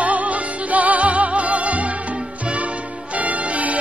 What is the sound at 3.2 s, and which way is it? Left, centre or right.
Music, right.